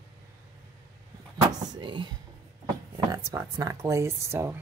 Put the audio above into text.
Let's see. Yeah, that spot's not glazed, so